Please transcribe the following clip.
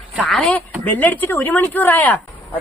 സാറേ, ബെല്ലടിച്ചിട്ട് ഒരു മണിക്കൂറായ.